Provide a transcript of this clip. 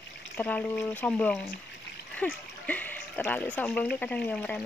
Terlalu sombong. Terlalu sombong tuh kadang yang meremehkan.